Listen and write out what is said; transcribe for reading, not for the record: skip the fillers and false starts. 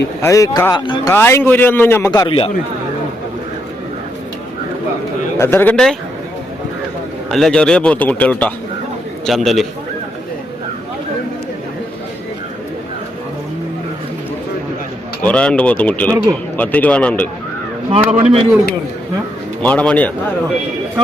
അത് കായും കുരിയൊന്നും ഞമ്മക്കറിയില്ല. എത്രക്കണ്ടേ? അല്ല, ചെറിയ പോത്തും കുട്ടികൾ കേട്ടാ ചന്തല്. കുറേ ഉണ്ട് പോത്തും കുട്ടികൾ, 10-20 ഉണ്ട്. മാടപണി മേൽ കൊടുക്കാറുണ്ട്. മാടമണിയാ.